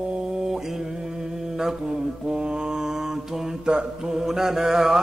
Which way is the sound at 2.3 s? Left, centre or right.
Right.